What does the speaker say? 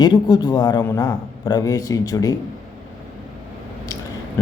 ఇరుకు ద్వారమున ప్రవేశించుడి.